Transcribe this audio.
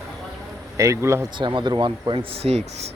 এইগুলা হচ্ছে আমাদের 1.6।